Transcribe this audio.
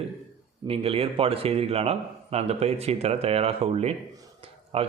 நீங்கள் ஏற்பாடு செய்தீர்களானால் நான் அந்த பயிற்சியை தர தயாராக உள்ளேன்.